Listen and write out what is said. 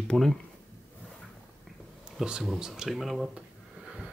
Pony. To si budu muset přejmenovat.